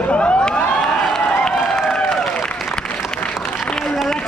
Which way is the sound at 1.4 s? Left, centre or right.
Centre.